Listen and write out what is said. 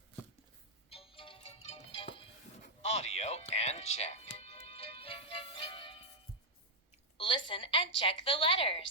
Audio and check. Listen and check the letters.